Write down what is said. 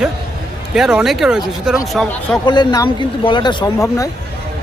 Player অনেকে রয়েছে, সুতরাং সকলের নাম কিন্তু বলাটা সম্ভব নয়।